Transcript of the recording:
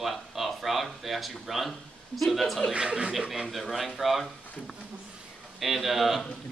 Frog. They actually run, so that's how they got their nickname, the running frog. And